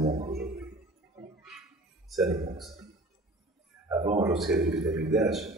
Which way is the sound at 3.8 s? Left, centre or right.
Centre.